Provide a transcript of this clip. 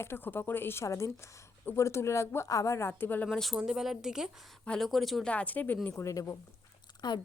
একটা খোপা করে এই সারাদিন উপরে তুলে রাখবো। আবার রাত্রিবেলা মানে সন্ধেবেলার দিকে ভালো করে চুলটা আঁচড়ে বেনুনি করে নেবো। আর।